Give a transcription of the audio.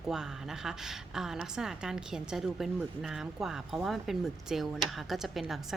กว่านะคะ ลักษณะการเขียนจะดูเป็นหมึกน้ำกว่า เพราะว่ามันเป็นหมึกเจลนะคะ ก็จะเป็นลักษ